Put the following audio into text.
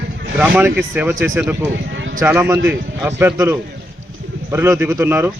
గ్రామానికి సేవ చేసేందుకు చాలామంది అభ్యర్థులు బరిలో దిగుతున్నారు.